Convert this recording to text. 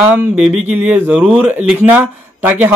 Baby के लिए ज़रूर लिखना ताकि।